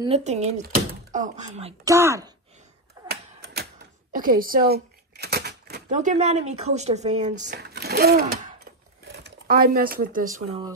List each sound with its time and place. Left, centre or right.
0.0 s speech: right
2.0 s speech: centre
3.1 s a sound: right
4.1 s speech: right
7.4 s speech: right